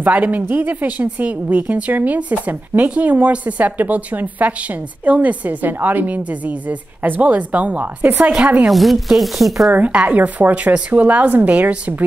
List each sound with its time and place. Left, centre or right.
0.0 s a woman's voice: right
8.6 s speech: centre
9.7 s a woman's voice: right